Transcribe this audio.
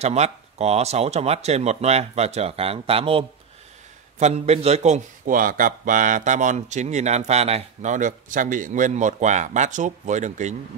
200W, có 600W trên một loa và trở kháng 8 ôm. Phần bên dưới cùng của cặp và Tamron 9000 Alpha này nó được trang bị nguyên một quả bát súp với đường kính.